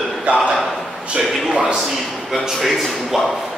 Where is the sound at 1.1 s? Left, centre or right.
Right.